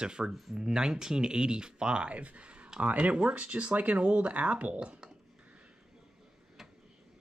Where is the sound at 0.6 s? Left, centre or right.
Centre.